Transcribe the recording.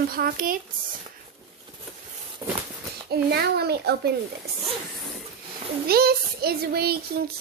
Pockets. And now let me open this. This is where you can